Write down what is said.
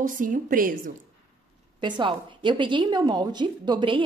Bolsinho preso. Pessoal, eu peguei o meu molde, dobrei